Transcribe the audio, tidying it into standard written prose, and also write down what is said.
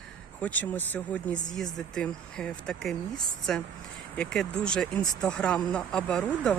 Хочемо сьогодні з'їздити в таке місце, яке дуже інстаграмно оборудоване.